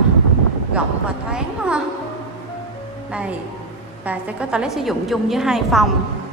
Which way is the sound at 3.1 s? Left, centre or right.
Centre.